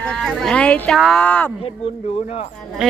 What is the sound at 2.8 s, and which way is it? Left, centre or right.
Speech, centre.